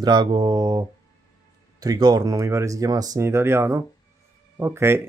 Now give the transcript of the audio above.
Drago tricorno, mi pare si chiamasse in italiano. Ok.